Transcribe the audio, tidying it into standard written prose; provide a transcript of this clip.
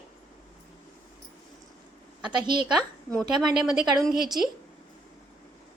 आता ही एका मोठ्या भांड्यामध्ये काढून घ्यायची.